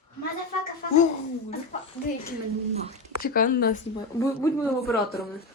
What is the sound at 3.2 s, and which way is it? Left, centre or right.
Speech, left.